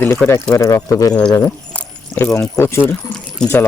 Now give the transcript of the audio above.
দিলে পরে একেবারে রক্ত বের হয়ে যাবে এবং প্রচুর জল।